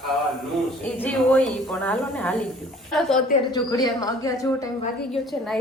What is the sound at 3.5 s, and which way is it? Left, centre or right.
Speech, centre.